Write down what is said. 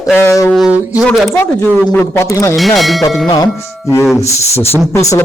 இதோட அட்வான்டேஜ் உங்களுக்கு பார்த்தீங்கன்னா என்ன அப்படின்னு பார்த்தீங்கன்னா, சிம்பிள். சில.